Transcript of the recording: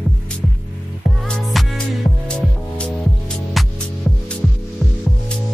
(no speech)